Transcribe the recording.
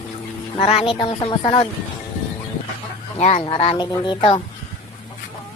Marami itong sumusunod. Yan, marami din dito.